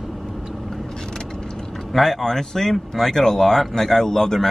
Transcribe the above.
I honestly like it a lot. Like, I love their mashed